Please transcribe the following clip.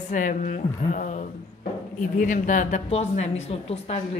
I vidim da poznajem, mi smo tu stavili.